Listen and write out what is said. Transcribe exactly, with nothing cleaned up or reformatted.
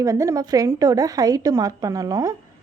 வந்து நம்ம ஃப்ரண்ட்டோட height mark பண்ணலாம்.